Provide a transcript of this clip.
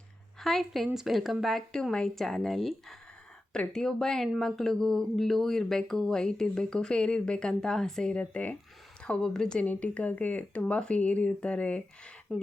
Hi friends, welcome back to my channel. ಪ್ರತಿಯೊಬ್ಬ ಹೆಣ್ಮಕ್ಳಿಗೂ glow ಇರಬೇಕು, white ಇರಬೇಕು, ಫೇರ್ ಇರಬೇಕಂತ ಆಸೆ ಇರುತ್ತೆ. ಒಬ್ಬೊಬ್ಬರು ಜೆನೆಟಿಕ್ಕಾಗಿ ತುಂಬ ಫೇರ್ ಇರ್ತಾರೆ.